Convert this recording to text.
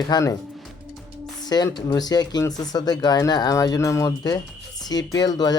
যেখানে Saint Lucia কিংসের সাথে গায়ানা অ্যামাজনের মধ্যে সিপিএল।